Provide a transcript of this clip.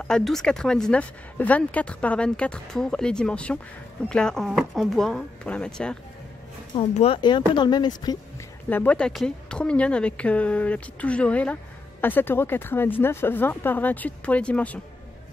À 12,99 €, 24 par 24 pour les dimensions. Donc là en bois, hein, pour la matière, en bois et un peu dans le même esprit. La boîte à clés, trop mignonne avec la petite touche dorée là, à 7,99 €, 20 par 28 pour les dimensions.